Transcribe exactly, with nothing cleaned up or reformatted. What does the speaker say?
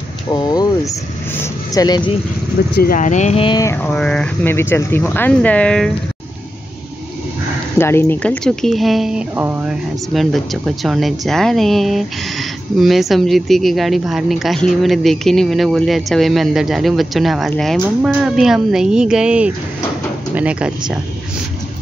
ओस चलें जी, बच्चे जा रहे हैं और मैं भी चलती हूँ अंदर। गाड़ी निकल चुकी है और हस्बैंड बच्चों को छोड़ने जा रहे हैं। मैं समझी थी कि गाड़ी बाहर निकाली, मैंने देखी नहीं, मैंने बोल दिया अच्छा भाई मैं अंदर जा रही हूँ। बच्चों ने आवाज़ लगाई मम्मा अभी हम नहीं गए। मैंने कहा अच्छा।